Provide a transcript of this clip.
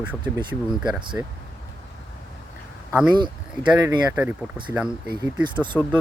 সবচেয়ে বেশি ভূমিকা রাখছে। আমি এটা নিয়ে একটা রিপোর্ট করছিলাম, এই হিট লিস্টো 14।